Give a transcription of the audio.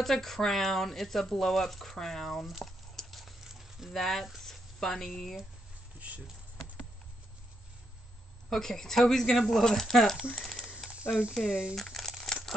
It's a crown. It's a blow-up crown. That's funny. You should. Okay, Toby's gonna blow that up. Okay.